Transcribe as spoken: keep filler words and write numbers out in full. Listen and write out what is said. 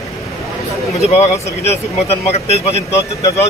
म्हज्या भावाक हांव सर्गीच्या सूख मागता आनी म्हाका तेच भाशेन तो तेजो.